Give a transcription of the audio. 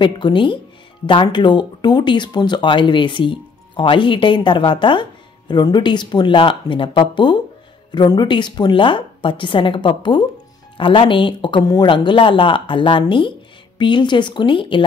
పెట్టుకుని దాంట్లో 2 tea spoons oil వేసి, ఆయిల్ హీట్ అయిన తర్వాత 2 టీ స్పూన్ల మినపప్పు, 2 టీ స్పూన్ల పచ్చిశనగపప్పు, అలానే ఒక 3 అంగుళాల అల్లాన్ని పీల్ చేసుకుని ఇలా.